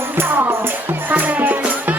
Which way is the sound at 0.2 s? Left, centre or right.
Right.